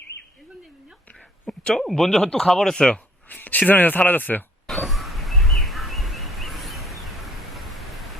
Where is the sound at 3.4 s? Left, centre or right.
Left.